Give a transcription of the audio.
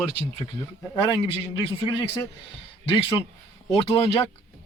için sökülür. Herhangi bir şey için direksiyon sökülecekse direksiyon ortalanacak.